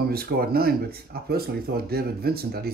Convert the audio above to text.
Scored 9, but I personally thought David Vincent had his